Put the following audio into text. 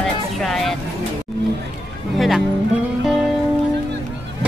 Let's try it. Hala.